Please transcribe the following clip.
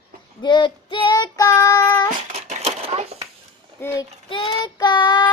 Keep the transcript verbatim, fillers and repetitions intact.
Dık dıka. Ay. Dık dıka.